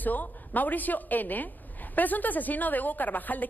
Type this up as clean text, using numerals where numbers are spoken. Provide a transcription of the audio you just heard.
Mauricio N., presunto asesino de Hugo Carvajal de